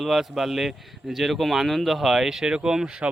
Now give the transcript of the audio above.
মাছ বাড়লে যেরকম আনন্দ হয়, সেরকম।